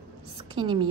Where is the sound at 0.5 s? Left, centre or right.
Centre.